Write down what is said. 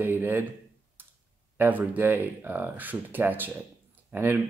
Updated every day should catch it. And it